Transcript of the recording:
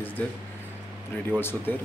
Is there, radio also there.